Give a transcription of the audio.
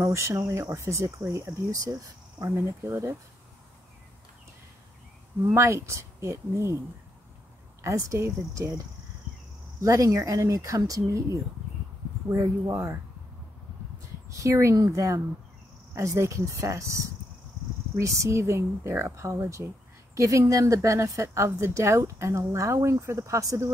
Emotionally or physically abusive or manipulative? Might it mean, as David did, letting your enemy come to meet you where you are, hearing them as they confess, receiving their apology, giving them the benefit of the doubt and allowing for the possibility